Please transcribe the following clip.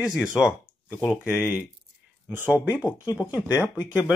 Fiz isso, ó. Eu coloquei no sol bem pouquinho, pouquinho tempo e quebrei.